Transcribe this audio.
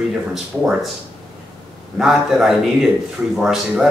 Different sports. Not that I needed three varsity letters.